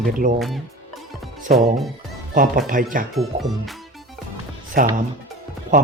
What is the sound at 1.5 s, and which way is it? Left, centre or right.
Speech, centre.